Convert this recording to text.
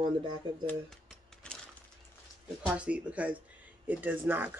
On the back of the car seat because it does not